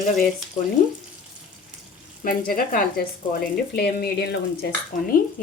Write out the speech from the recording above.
వేసుకొని మంచిగా కాల్చేసుకోవాలండి. ఫ్లేమ్ మీడియంలో ఉంచేసుకొని.